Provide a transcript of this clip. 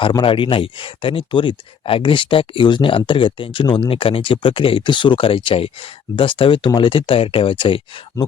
Farmer ID नाही, त्यांनी त्वरित ॲग्रीस्टॅक योजनेअंतर्गत त्यांची नोंदणी करण्याची प्रक्रिया इथे सुरू करायची आहे. दस्तावेज तुम्हाला इथे तयार ठेवायचा आहे.